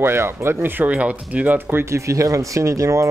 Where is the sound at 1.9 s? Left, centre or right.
Right.